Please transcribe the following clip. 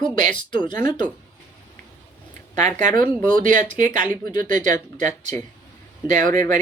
খুব ব্যস্ত জানো তো, তার কারণ বৌদি আজকে কালী পুজোতে যাচ্ছে দেওরের বাড়ি।